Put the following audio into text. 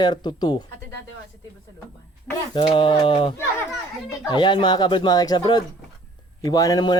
To 2. Hatid natin si Tibo sa looban. So, ayan mga kabrod, mga ex-abroad. Iwanan na muna.